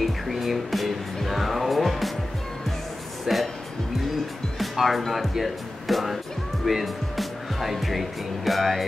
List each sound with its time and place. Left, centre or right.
0.0 s music: centre
3.3 s music: centre
4.6 s speech: centre